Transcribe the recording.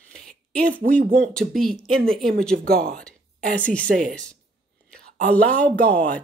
If we want to be in the image of God, as he says, allow God.